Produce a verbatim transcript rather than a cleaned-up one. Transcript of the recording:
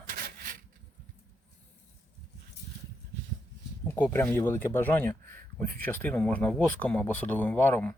У кого прям є велике бажання, оцю частину можна воском або садовим варом.